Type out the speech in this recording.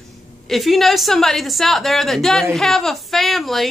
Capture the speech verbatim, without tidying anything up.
If you know somebody that's out there that doesn't have a family,